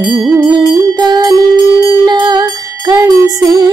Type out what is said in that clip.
ಕಣ್ಣಿಂದ ನಿನ್ನ ಕಣ್ಸೇ.